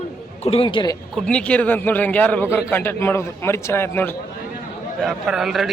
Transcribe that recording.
ಕುಡ್ಗುನ್ಕೆರೆ, ಕುಡ್ನಿಕೆರೆದ ಅಂತ ನೋಡ್ರಿ. ಹಂಗೆ ಯಾರು ಬೇಕಾದ್ರೆ ಕಾಂಟ್ಯಾಕ್ಟ್ ಮಾಡೋದು. ಮರಿ ಚೆನ್ನಾಗೈತೆ ನೋಡ್ರಿ. ವ್ಯಾಪಾರ ಆಲ್ರೆಡಿ.